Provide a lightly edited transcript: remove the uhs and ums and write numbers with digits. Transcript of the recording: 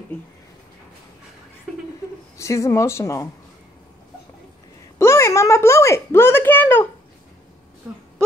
She's emotional. Blow it, Mama, blow it. Blow the candle.